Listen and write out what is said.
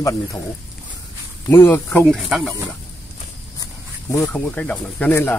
Vật mình thủ, mưa không thể tác động được, mưa không có cách động được, cho nên là.